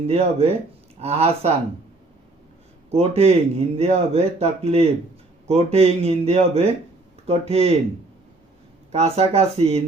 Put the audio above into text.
হিন্দি হবে আহাসান। কঠিন হিন্দি হবে তকলিফ। কঠিন হিন্দি হবে কঠিন। কাছাকাছি।